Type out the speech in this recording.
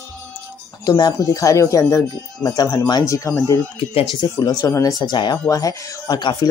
तो मैं आपको दिखा रही हूँ कि अंदर मतलब हनुमान जी का मंदिर कितने अच्छे से फूलों से उन्होंने सजाया हुआ है और काफ़ी।